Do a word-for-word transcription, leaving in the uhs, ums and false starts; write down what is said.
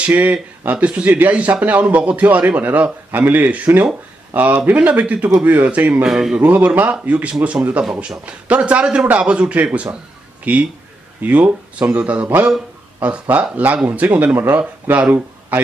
त्यसपछि डिआइजी साहब पनि आउनुभएको थियो अरे भनेर हामीले सुन्यौँ। विभिन्न व्यक्तित्वको चाहिँ रोहबरमा यो किसिमको सम्झौता भएको छ, तर चारैतिरबाट आवाज उठिरहेको छ कि यो सम्झौता त भयो अथवा लागू हुन्छ कि हुँदैन भनेर कुराहरू।